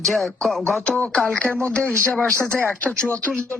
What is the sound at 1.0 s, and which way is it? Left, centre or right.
Speech, left.